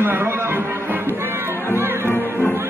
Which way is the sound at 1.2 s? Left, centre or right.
Right.